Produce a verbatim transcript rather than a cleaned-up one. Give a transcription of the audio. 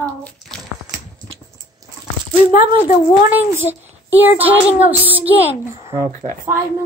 Remember the warnings, irritating of skin. Okay. Five.